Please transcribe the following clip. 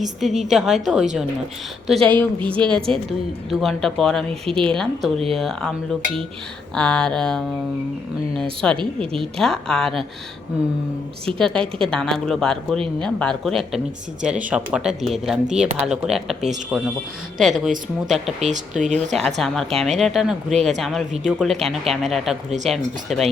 ভিজতে দিতে হয় তো ওই জন্য। তো যাই হোক, ভিজে গেছে। 2 ঘন্টা পর আমি ফিরে এলাম। তো আমলকি আর সরি রিঠা আর শিকাকাই থেকে দানাগুলো বার করে নিলাম। বার করে একটা মিক্সির জারে সব কটা দিয়ে দিলাম। দিয়ে ভালো করে একটা পেস্ট করে নেবো। তো এত করে স্মুথ একটা পেস্ট তৈরি হয়েছে। আচ্ছা, আমার ক্যামেরাটা না ঘুরে গেছে। আমার ভিডিও করলে কেন ক্যামেরাটা ঘুরে যায় আমি বুঝতে পারি।